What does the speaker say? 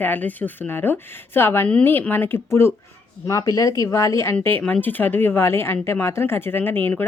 Salaries చూస్తున్నారు. So అవన్నీ మనకిప్పుడు మా పిల్లలకి ఇవ్వాలి అంటే, మంచి చదువు ఇవ్వాలి అంటే మాత్రం ఖచ్చితంగా నేను కూడా.